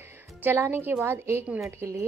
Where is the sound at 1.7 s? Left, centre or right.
Right.